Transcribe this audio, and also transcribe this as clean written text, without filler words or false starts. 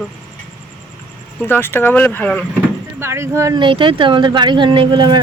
10 টাকা বলে ভালো না। বাড়ি ঘর নেই, তাই তো আমাদের বাড়ি ঘর নেই বলে আমরা।